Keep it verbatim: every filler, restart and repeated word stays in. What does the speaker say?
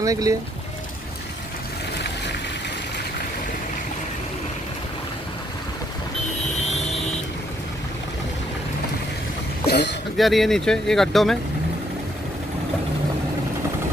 के लिए। जा रही है नीचे एक गड्ढों में।